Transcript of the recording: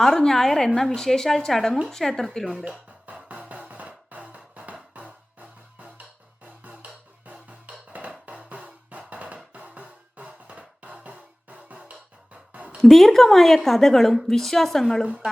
6 ഞായർ എന്ന വിശേഷാൽ ചടങ്ങും ക്ഷേത്രത്തിലുണ്ട്. ദീർഘമായ കഥകളും വിശ്വാസങ്ങളും.